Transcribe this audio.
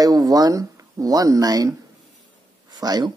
119 5.